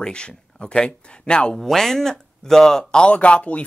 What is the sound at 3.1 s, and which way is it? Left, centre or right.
Speech, left.